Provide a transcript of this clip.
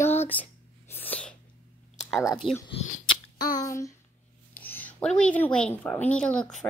Dogs, I love you. What are we even waiting for? We need to look for